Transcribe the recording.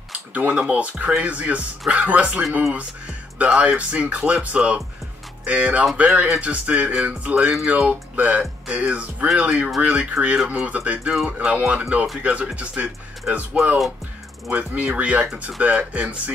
Doing the most craziest wrestling moves that I have seen clips of. And I'm very interested in letting you know that it is really, really creative moves that they do. And I wanted to know if you guys are interested as well with me reacting to that and see.